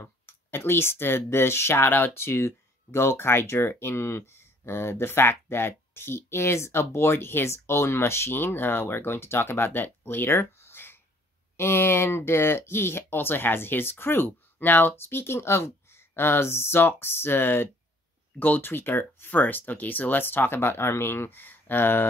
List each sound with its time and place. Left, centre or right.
0.0 s speech: left
18.7 s speech: left